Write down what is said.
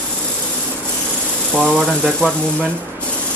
Forward and backward movement.